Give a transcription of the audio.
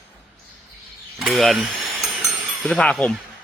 เดือน พฤษภาคม